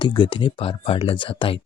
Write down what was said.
गतीने पार पाडल्या जात आहेत.